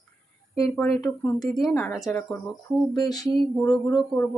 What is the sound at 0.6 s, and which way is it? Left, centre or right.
Speech, centre.